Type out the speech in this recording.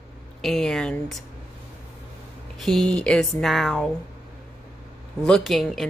And he is now looking in